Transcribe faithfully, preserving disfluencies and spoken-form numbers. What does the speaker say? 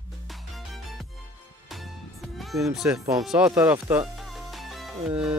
Benim sehpam sağ tarafta. Ee,